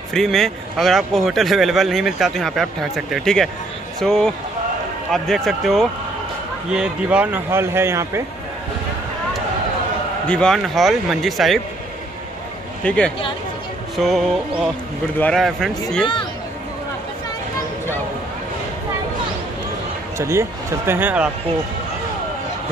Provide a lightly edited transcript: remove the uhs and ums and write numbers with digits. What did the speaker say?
Free में। अगर आपको होटल अवेलेबल नहीं मिलता तो यहाँ पे आप ठहर सकते हैं, ठीक है। सो आप देख सकते हो ये दीवान हॉल है, यहाँ पे दीवान हॉल मंजी साहिब, ठीक है। सो गुरुद्वारा है फ्रेंड्स ये। चलिए चलते हैं और आपको।